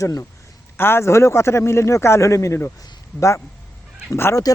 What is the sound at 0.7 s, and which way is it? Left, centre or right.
Speech, left.